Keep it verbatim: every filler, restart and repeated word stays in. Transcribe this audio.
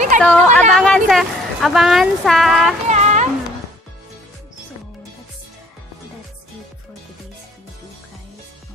So, abangan sa abangan sa So that's that's it for today's video, guys.